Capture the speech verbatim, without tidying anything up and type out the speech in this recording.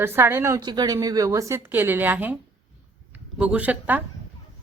तर साडेनऊची घडी मी व्यवस्थित केलेली आहे, बघू शकता.